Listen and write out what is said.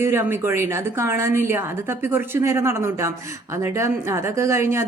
ഒരു അമ്മിക്കുഴയുണ്ട്, അത് കാണാനില്ല. അത് തപ്പി കുറച്ച് നേരം നടന്നു കേട്ടോ. എന്നിട്ട് അതൊക്കെ കഴിഞ്ഞ്.